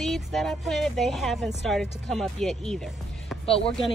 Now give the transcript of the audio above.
Seeds that I planted, they haven't started to come up yet either. But we're gonna